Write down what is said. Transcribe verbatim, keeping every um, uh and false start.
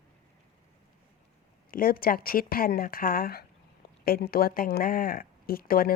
เริ่มจากชีตแผ่นนะคะ เป็นตัวแต่งหน้าอีกตัวหนึ่ง